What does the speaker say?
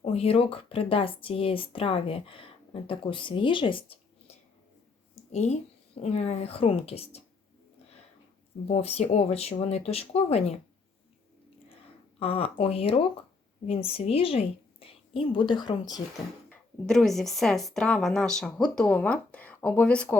Огірок придасть цієї страві таку свіжість і хрумкість, бо всі овочі вони тушковані, а огірок він свіжий і буде хрумтіти. Друзі, все, страва наша готова. Обов'язково.